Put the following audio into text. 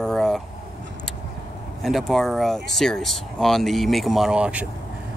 End up our series on the Mecum Auto Auction.